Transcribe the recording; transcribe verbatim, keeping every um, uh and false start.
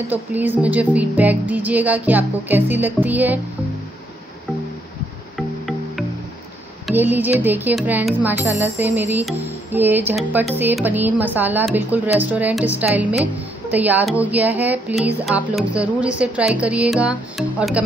तो प्लीज़ मुझे फीडबैक दीजिएगा कि आपको कैसी लगती है। ये लीजिए, देखिए फ्रेंड्स, माशाल्लाह से मेरी ये झटपट से पनीर मसाला बिल्कुल रेस्टोरेंट स्टाइल में तैयार हो गया है। प्लीज़ आप लोग ज़रूर इसे ट्राई करिएगा और।